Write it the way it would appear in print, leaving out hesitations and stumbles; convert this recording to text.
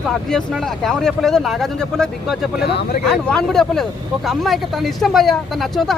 Hug చేస్తున్నాడు. ఆ camera చెప్పలేదు, నాగార్జున చెప్పలేదు, బిగ్ బాస్ చెప్పలేదు, అండ్ వాన్ కూడా చెప్పలేదు. ఒక అమ్మాయికి తన ఇష్టం భయ్యా, తన నచ్చినంత.